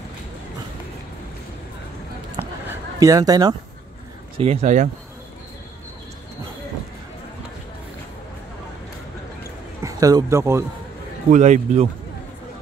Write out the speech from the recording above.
Pila lang tayo, no? Sige, sayang. Sa loob daw kulay blue.